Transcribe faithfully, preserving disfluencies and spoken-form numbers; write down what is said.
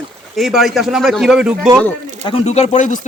এই বাড়িতে আসলে আমরা কিভাবে ঢুকবো, এখন ঢুকার পরেই বুঝতে।